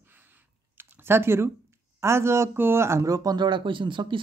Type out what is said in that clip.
साथीहरू, आजको हाम्रो 15वटा क्वेसन।